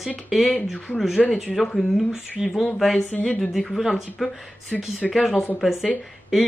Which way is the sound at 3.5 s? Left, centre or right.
Centre.